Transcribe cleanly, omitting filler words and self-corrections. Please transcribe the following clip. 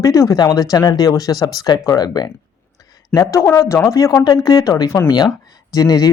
Video পেতে আমাদের চ্যানেলটি অবশ্যই সাবস্ক্রাইব করে রাখবেন। নেত্রকোনার জনপ্রিয় কন্টেন্ট ক্রিয়েটর রিপন মিয়া, যিনি